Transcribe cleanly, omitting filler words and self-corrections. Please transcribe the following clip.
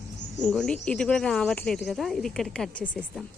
ఇంకోండి, ఇది కూడా రావట్లేదు కదా, ఇది ఇక్కడ కట్ చేసేస్తాం.